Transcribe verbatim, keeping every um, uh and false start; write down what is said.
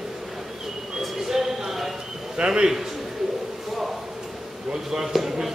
Seven nine. Sammy! Two four. You want this last one, please?